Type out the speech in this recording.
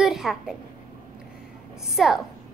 Could happen. So,